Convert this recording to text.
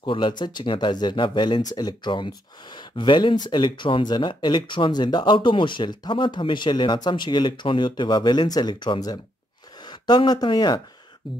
སྐོར་ལ་ཙ་ཅིག་ང་ཏང་ཟེར་ན་ཝེ་ལེནས་ཨི་ལེག་ཊོནས། ཝེ་ལེནས་ཨི་ལེག་ཊོན་ཟེར་ན་ electrons in the outermost shell. ཐ་མ་ཐ་མའི་ཤེལ་ལི་ནང་ཙམ་ཞིག་ཨི་ལེག་ཊོན་ཡོད་དེ་བ་ཝེ་ལེནས་ཨི་ལེག་ཊོན་ཟེར་ནོག། ད་ང་ཏང་ཡ་